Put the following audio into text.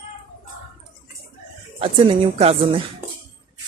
А цены не указаны.